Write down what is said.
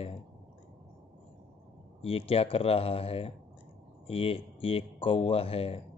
ये क्या कर रहा है? ये कौवा है।